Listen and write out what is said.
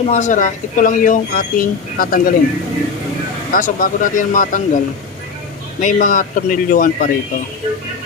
Mga sir, ito lang yung ating tatanggalin. Kaso bago natin matanggal, may mga tornilyuhan pa rito.